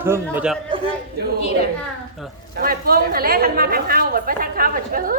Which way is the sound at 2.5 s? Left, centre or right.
Right.